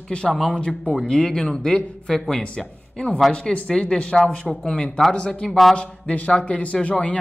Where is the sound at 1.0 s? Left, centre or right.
Centre.